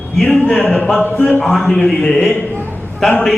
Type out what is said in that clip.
இருந்த அந்த 10 ஆண்டுகளிலே தன்னுடைய